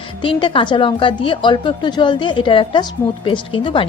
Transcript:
3টে কাঁচা লঙ্কা দিয়ে অল্প একটু জল দিয়ে এটার একটা স্মুথ পেস্ট কিন্তু বানিয়ে।